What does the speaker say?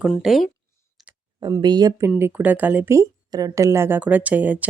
ఉంటే బియ్య పిండి కూడా కలిపి రొట్టెల్లాగా కూడా చేయొచ్చు.